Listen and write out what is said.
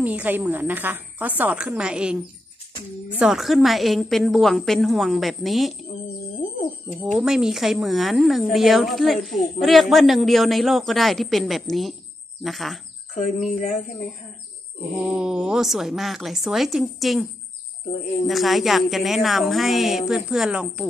มีใครเหมือนนะคะก็สอดขึ้นมาเอง สอดขึ้นมาเองเป็นบ่วงเป็นห่วงแบบนี้ โอ้โหไม่มีใครเหมือนหนึ่งเดียว เรียกว่าหนึ่งเดียวในโลกก็ได้ที่เป็นแบบนี้นะคะ เคยมีแล้วใช่ไหมคะ โอ้โหสวยมากเลย สวยจริง ตัวเอง ๆนะคะ อยากจะแนะนำให้เพื่อนๆลองปลูก